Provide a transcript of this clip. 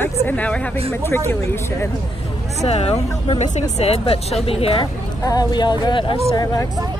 And now we're having matriculation. So we're missing Sid, but she'll be here. We all got our Starbucks.